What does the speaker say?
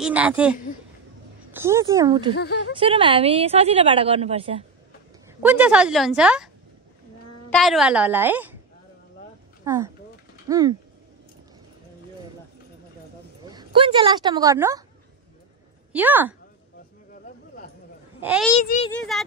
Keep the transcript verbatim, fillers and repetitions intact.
नाथे के चाहिँ मुटु। सुरुमा हामी सजिलोबाट गर्नुपर्छ। कुन चाहिँ सजिलो हुन्छ? टायरवाला होला है। कुन चाहिँ लास्टमा गर्नु? यो? A easy easy.